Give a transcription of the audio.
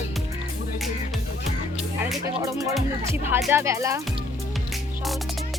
আর এদিকে গরম গরম লুচি ভাজা বেলা সব হচ্ছে।